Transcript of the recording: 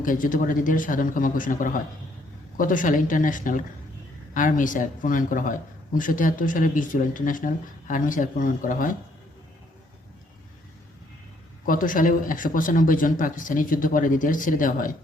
যুদ্ধাপরাধীদের সাধারণ ক্ষমা ঘোষণা করা হয়? কত সালে international armies act প্রণয়ন করা হয়? 1973 সালের 20 জুলাই international armies act প্রণয়ন করা হয়। কত সালে 195 জন পাকিস্তানি যুদ্ধাপরাধীদের ছেড়ে দেওয়া হয়?